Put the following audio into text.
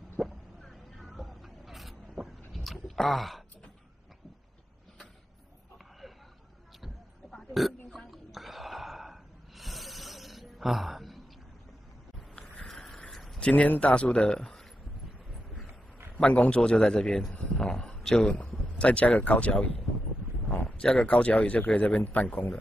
啊。啊！今天大叔的办公桌就在这边哦，就再加个高脚椅哦，加个高脚椅就可以这边办公了。